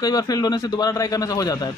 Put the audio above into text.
कई बार फेल होने से दोबारा ट्राई करने से हो जाता है।